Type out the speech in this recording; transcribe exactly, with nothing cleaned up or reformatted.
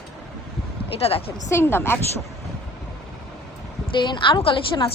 এটা দেখেন, সেম দাম একশো। দেন আরও কালেকশন আছে।